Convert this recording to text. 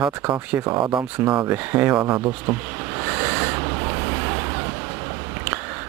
Kafkef adamsın abi. Eyvallah dostum.